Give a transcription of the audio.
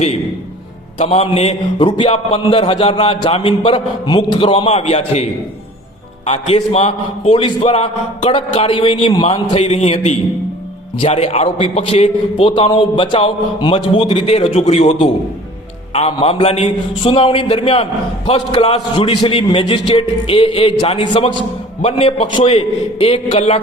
તમામને રૂપિયા 15,000ના જામીન પર મુક્ત કરવામાં આવ્યા છે. આ કેસમાં પોલીસ દ્વારા કડક કાર્યવાહીની માંગ થઈ રહી હતી, જ્યારે આરોપી પક્ષે પોતાનો બચાવ મજબૂત રીતે રજૂ કર્યો હતો. આ મામલાની સુનાવણી દરમિયાન first class judiciary magistrate એ એ જાની સમક્ષ બંને પક્ષોએ 1 કલાક.